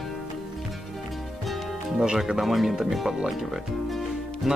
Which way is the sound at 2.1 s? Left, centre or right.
Centre.